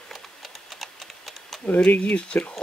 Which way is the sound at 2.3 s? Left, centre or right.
Left.